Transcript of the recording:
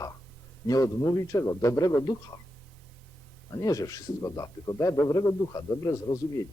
Nie odmówi czego? Dobrego ducha. A nie, że wszystko da, tylko da dobrego ducha, dobre zrozumienie.